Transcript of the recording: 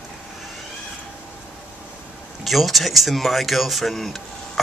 You're texting my girlfriend.